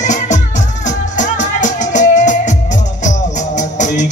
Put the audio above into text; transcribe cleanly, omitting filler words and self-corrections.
Pawapuri.